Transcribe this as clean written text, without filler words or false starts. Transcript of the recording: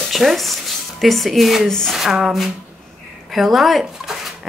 Purchased. This is perlite.